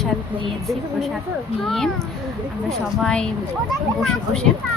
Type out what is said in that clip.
প্রসাদ নিয়েছি। প্রসাদ নিয়ে আমরা সবাই বসে বসে।